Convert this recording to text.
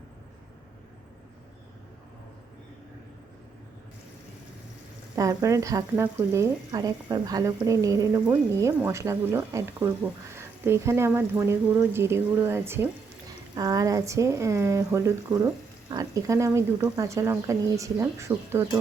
তারপরে ঢাকনা খুলে আর একবার ভালো করে নেড়ে নেবো, নিয়ে মশলাগুলো অ্যাড করব। তো এখানে আমার ধনে গুঁড়ো, জিরে গুঁড়ো আছে, আর আছে হলুদ গুঁড়ো। আর এখানে আমি দুটো কাঁচা লঙ্কা নিয়েছিলাম, শুক্তো তো।